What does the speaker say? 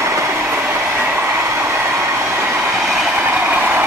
(no speech)